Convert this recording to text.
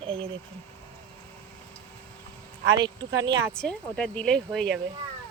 এই যে দেখুন, আর একটুখানি আছে, ওটা দিলেই হয়ে যাবে।